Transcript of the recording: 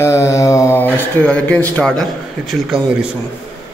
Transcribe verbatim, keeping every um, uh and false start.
Against order, it will come very soon.